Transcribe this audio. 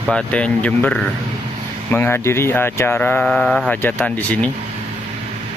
Kabupaten Jember menghadiri acara hajatan di sini.